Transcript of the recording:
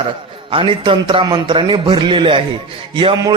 आणि तंत्रामंत्राने भरलेले आहे. यामुळे.